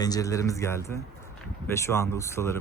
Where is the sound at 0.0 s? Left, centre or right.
Centre.